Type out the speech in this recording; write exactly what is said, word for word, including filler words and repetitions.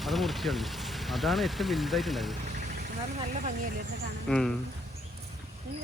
അത് മുറിച്ച് കളഞ്ഞു. അതാണ് ഏറ്റവും വലുതായിട്ടുണ്ടായത്. എന്നാലും നല്ല ഭംഗിയല്ലേ കാണാൻ. ഉം.